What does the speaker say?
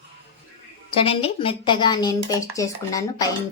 చూడండి, మెత్తగా నేను పేస్ట్ చేసుకున్నాను. పైన.